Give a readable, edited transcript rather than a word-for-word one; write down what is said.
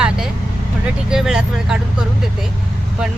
आले, म्हटलं ठीक आहे, वेळात वेळ काढून करून देते पण.